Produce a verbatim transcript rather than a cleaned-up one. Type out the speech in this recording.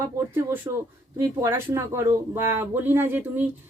পড়তে বসো, তুমি পড়াশোনা করো, বা বলি না যে তুমি।